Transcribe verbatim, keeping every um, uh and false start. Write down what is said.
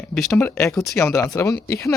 বিশ নম্বর এক হচ্ছে কি আমাদের আনসার। এবং এখানে।